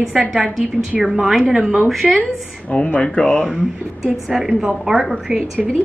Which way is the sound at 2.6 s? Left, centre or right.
Left.